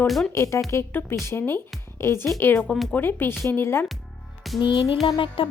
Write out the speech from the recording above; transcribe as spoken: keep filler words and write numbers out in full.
চলুন এটাকে একটু পিষে নেই। এই যে এরকম করে পিষে নিলাম। নিয়ে নিলাম একটা।